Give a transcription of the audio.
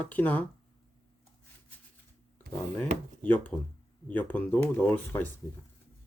카키나 그 다음에 이어폰도 넣을 수가 있습니다.